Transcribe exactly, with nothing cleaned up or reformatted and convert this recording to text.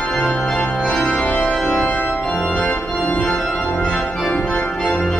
(no speech)